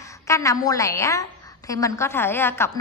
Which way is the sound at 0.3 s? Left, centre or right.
Centre.